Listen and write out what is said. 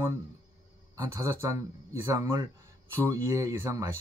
한 5잔 이상을 주 2회 이상 마시.